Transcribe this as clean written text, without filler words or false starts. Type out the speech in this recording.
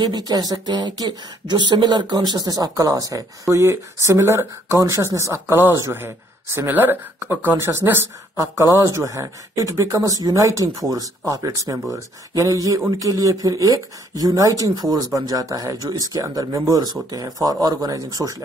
ये भी कह सकते हैं कि जो similar consciousness of class है, तो ये similar consciousness of class जो है, similar consciousness of class जो है, it becomes uniting force of its members, यानी ये उनके लिए फिर एक यूनाइटिंग फोर्स बन जाता है जो इसके अंदर मेंबर्स होते हैं, for organising social.